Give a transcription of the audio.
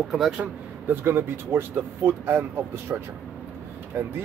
Connection that's going to be towards the foot end of the stretcher. And